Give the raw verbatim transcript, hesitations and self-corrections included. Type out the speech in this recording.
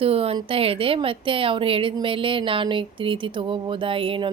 ಅಂತ ಹೇಳಿದೆ. ಮತ್ತು ಅವ್ರು ಹೇಳಿದ ಮೇಲೆ ನಾನು ಈ ರೀತಿ ತೊಗೋಬೋದಾ ಏನು.